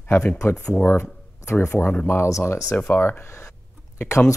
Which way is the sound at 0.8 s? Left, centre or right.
Left.